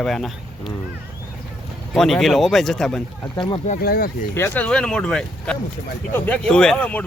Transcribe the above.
ભાઈ આના કોની કિલો હો ભાઈ જથ્થાબંધ? અત્યારમાં પેક લાવ્યા કે? પેક જ હોય ને મોટભાઈ. તુવેર.